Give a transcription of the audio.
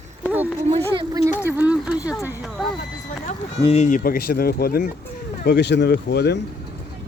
Поможи понести, воно дуже тяжело. Ні-ні-ні, поки що не виходимо. Поки що не виходимо.